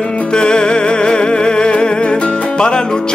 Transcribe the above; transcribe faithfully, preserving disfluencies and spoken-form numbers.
Para luchar.